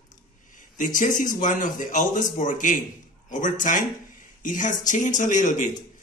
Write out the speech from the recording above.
The chess is one of the oldest board games. Over time, it has changed a little bit.